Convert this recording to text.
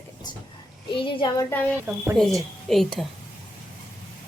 এই যে জামাটা আমি কোম্পানি এই যে এইটা।